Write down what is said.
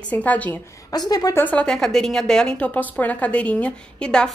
Sentadinha. Mas não tem importância, ela tem a cadeirinha dela, então eu posso pôr na cadeirinha e dar.